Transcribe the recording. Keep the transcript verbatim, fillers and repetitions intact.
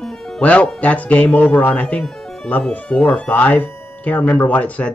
Well, that's game over on, I think, level four or five. Can't remember what it said.